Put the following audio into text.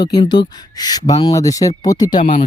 কিন্তু বাংলাদেশের প্রতিটা মানুষ।